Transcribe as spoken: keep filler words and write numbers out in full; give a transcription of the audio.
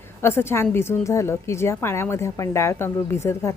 असं छान भिजून झालं की ज्या पाण्यामध्ये आपण डाळ तांदूळ भिजत घातलं.